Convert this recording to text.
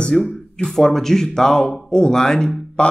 De forma digital, online,